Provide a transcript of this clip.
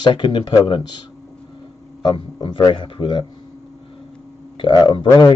Second Impermanence. I'm very happy with that. Got our umbrella.